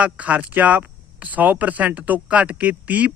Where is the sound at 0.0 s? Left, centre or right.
Right.